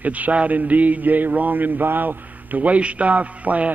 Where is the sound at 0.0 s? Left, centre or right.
Right.